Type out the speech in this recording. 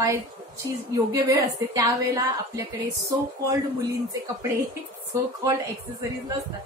ची योग्य वेळ असते त्यावेळेला आपल्याकडे सो कॉल्ड मुलींचे कपडे, so called accessories नसतात.